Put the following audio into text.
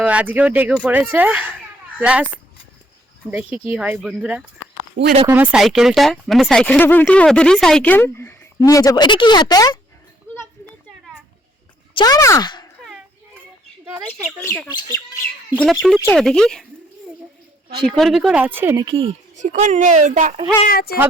তো আজকেও ডেকে পড়েছে প্লাস, দেখি কি হয় বন্ধুরা। ওই দেখো আমার সাইকেলটা, মানে সাইকেলটা বলতে ওদেরই সাইকেল নিয়ে যাবো। এটা কি হাতে? চারা, গোলাপ ফুলের চারা। দেখি শিকড় বিকড় আছে নাকি? শিকড় নেই, হ্যাঁ আছে।